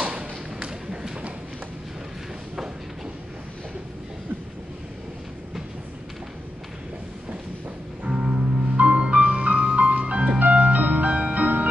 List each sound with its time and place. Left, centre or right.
0.0 s thump: right
8.0 s music: right